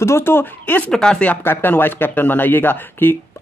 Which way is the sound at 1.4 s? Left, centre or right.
Left.